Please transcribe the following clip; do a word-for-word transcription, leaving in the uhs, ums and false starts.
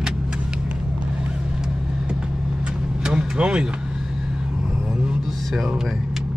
Vamos, vamos, Igor. Mano do céu, velho.